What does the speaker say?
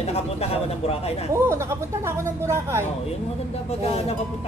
Nakapunta ka ba ng Boracay na? Oo, nakapunta na ako ng Boracay. Oo, yun maganda pag nakapunta.